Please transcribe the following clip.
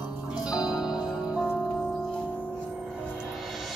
(no speech)